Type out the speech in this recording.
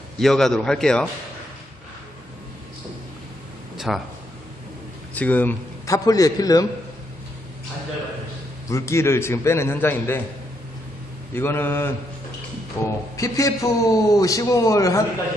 이어가도록 할게요. 자, 지금 타폴리의 필름 물기를 지금 빼는 현장인데, 이거는 뭐 PPF 시공을 한.